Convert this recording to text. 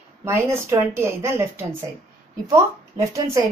Minus 20i தான் left hand side. இப்போ left hand side.